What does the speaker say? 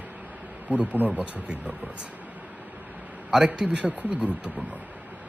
পুরো 15 বছরকে ইগনোর করেছে। আরেকটি বিষয় খুবই গুরুত্বপূর্ণ।